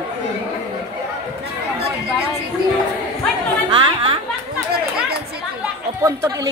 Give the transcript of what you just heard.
Ha? Ha? O Puntod.